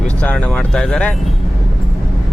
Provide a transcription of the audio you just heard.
ವಿಸ್ತರಣೆ ಮಾಡ್ತಾ ಇದ್ದಾರೆ.